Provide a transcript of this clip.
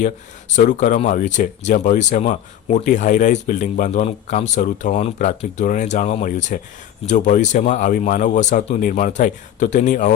શરૂ કરવામાં આવ્યું છે, જ્યાં ભવિષ્યમાં મોટી હાઈરાઇઝ બિલ્ડિંગ બાંધવાનું કામ શરૂ થવાનું પ્રાથમિક ધોરણે જાણવા મળ્યું છે. જો ભવિષ્યમાં આવી માનવ વસાહતનું નિર્માણ થાય તો તેની